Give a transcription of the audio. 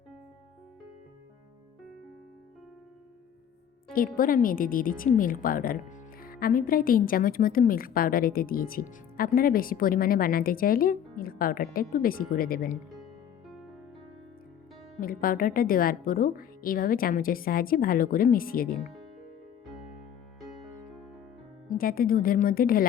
এরপর আমি এতে দিয়ে দিচ্ছি মিল্ক পাউডার। আমি প্রায় 3 চামচ মতো মিল্ক পাউডার এতে দিয়েছি। আপনারা বেশি পরিমাণে বানাতে চাইলে মিল্ক পাউডারটা একটু বেশি করে দেবেন। মিল্ক পাউডারটা দেওয়ার পরও এইভাবে চামচের সাহায্যে ভালো করে মিশিয়ে দিন, যাতে দুধের মধ্যে ঢেলা।